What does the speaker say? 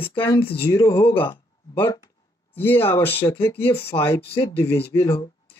इसका nth 0 होगा, but ये आवश्यक है कि ये 5 से डिविजिबल हो।